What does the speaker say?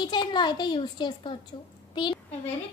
చైన్లో అయితే యూస్ చేసుకోవచ్చు. దీని వెరీ.